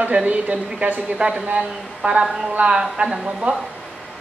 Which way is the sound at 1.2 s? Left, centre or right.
Right.